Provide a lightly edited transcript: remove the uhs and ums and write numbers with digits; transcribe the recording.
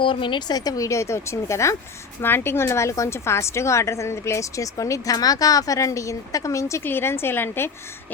4 minutes అయితే video అయితే వచ్చింది కదా. వాంటింగ్ ఉన్న వాళ్ళు కొంచెం ఫాస్ట్గా ఆర్డర్స్ అనేది ప్లేస్ చేసుకోండి. ధమాకా ఆఫర్ అండి. ఇంతకు మించి క్లియరెన్స్ చేయాలంటే.